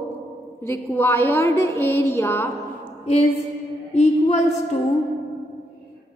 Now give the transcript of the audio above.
Required area is equals to